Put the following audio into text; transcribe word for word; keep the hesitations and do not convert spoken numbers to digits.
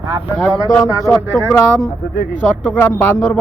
একদম চট্টগ্রাম চট্টগ্রাম বান্দরবান।